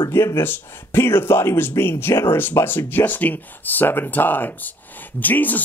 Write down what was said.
Forgiveness, Peter thought he was being generous by suggesting 7 times. Jesus